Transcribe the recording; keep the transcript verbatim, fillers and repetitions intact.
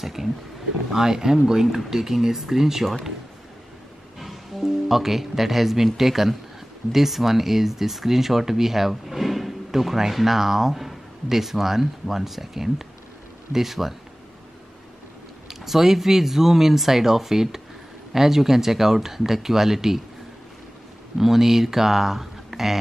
Second, I am going to taking a screenshot. Okay, that has been taken. This one is the screenshot we have took right now. This one, one second, this one. So if we zoom inside of it, as you can check out the quality, Munirka.